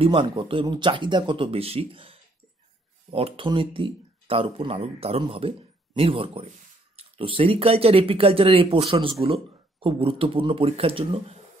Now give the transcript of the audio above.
পরিমাণ কত এবং চাহিদা কত বেশি, অর্থনীতি তার উপর দারুণভাবে নির্ভর করে। তো সেরিকালচার, এপিকালচারের এই পোর্শনসগুলো খুব গুরুত্বপূর্ণ পরীক্ষার জন্য।